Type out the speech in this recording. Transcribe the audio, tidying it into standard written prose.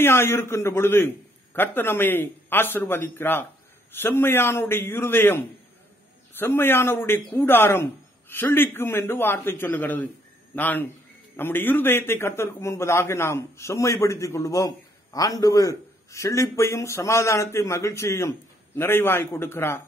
இருக்கின்ற பொழுது கர்த்தர் நம்மை ஆசீர்வதிக்கிறார். செம்மையானுடைய இருதயம், செம்மையானவருடைய கூடாரம் செழிக்கும் என்று வார்த்தை சொல்லுகிறது. நான் நம்முடைய இருதயத்தை கர்த்தருக்கு முன்பதாக நாம் செம்மைப்படுத்திக் கொள்வோம். ஆண்டவர் செழிப்பையும் சமாதானத்தையும் மகிழ்ச்சியையும் நிறைவாய் கொடுக்கிறார்.